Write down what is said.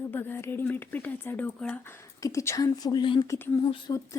बघा, रेडीमेड पिठाचा ढोकळा किती छान फुगला आणि किती मऊसूत.